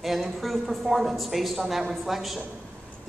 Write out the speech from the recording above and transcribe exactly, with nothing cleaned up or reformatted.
And improve performance based on that reflection.